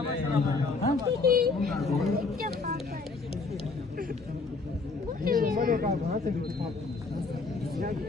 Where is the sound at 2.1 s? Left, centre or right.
Right.